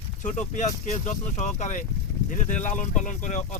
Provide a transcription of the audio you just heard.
ছোট পেঁয়াজকে যত্ন সহকারে ধীরে ধীরে লালন পালন করে।